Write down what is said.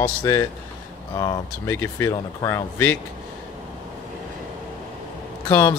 Offset to make it fit on the Crown Vic. Comes